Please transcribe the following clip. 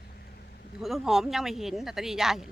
ต้นหอมยังไม่เห็นแต่ตอนนี้ย่าเห็น